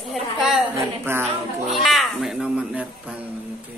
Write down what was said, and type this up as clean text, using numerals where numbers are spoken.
Herbal. Herbal, oke. Minuman herbal, oke.